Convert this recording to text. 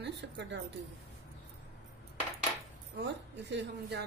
शक्कर डाल दी है और इसे हम जार।